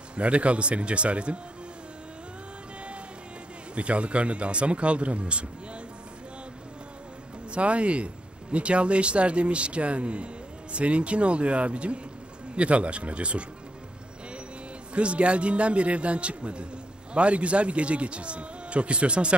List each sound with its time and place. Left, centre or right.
0.1 s speech: right
3.7 s speech: right
7.5 s speech: right
15.0 s a man's voice: right